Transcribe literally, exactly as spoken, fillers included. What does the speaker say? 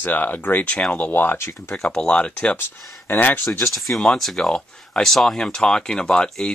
A great channel to watch. You can pick up a lot of tips. And actually, just a few months ago, I saw him talking about A.